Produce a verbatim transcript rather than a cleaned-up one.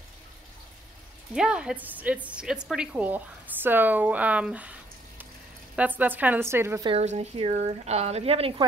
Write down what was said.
Yeah, it's, it's, it's pretty cool. So, um, that's, that's kind of the state of affairs in here. Um, if you have any questions,